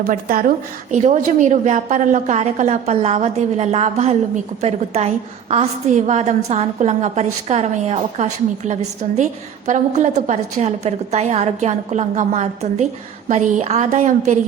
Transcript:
పడతారు. ఈరోజు మీరు వ్యాపారంలో కార్యకలాపాల లావాదేవీల లాభాలు మీకు పెరుగుతాయి. ఆస్తి వివాదం సానుకూలంగా పరిష్కారం అయ్యే అవకాశం మీకు లభిస్తుంది. ప్రముఖులతో పరిచయాలు పెరుగుతాయి. ఆరోగ్య అనుకూలంగా మారుతుంది. మరి ఆదాయం పెరిగి.